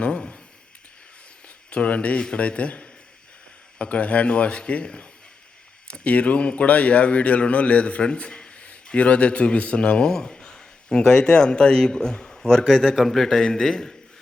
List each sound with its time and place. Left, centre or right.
0.0 s a sound: left
1.7 s a man's voice: left
10.1 s a man's voice: centre